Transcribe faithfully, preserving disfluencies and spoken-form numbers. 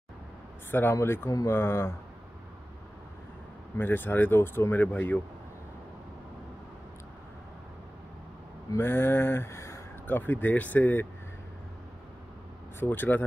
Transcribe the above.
अस्सलाम वालेकुम मेरे सारे दोस्तों, मेरे भाइयों। मैं काफ़ी देर से सोच रहा था।